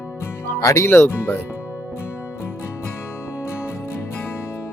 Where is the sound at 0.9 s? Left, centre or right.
Left.